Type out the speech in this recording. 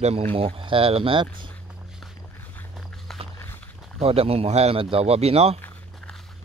Momo helmet. Cardamomo helmet da Wabina.